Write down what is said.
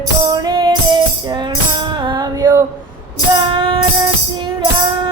કોણે રે ચણાવ્યો? દ્વાર.